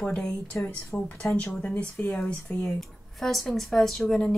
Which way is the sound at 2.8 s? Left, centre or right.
Centre.